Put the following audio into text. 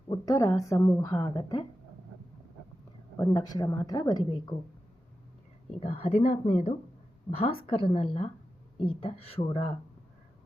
ಉತ್ತರ ಸಮೂಹ ಆಗತ್ತೆ. ಒಂದಕ್ಷರ ಮಾತ್ರ ಬರಿಬೇಕು. ಈಗ 14ನೇದು, ಭಾಸ್ಕರನಲ್ಲ ಈತ ಶೂರ.